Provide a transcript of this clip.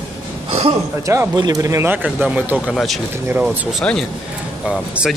Хотя были времена, когда мы только начали тренироваться у Сани, с